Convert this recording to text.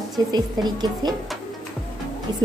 अच्छे से इस तरीके से।